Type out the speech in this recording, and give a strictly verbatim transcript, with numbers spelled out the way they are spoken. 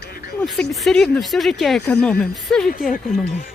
Ми все, все рівно все життя економимо, все життя економимо.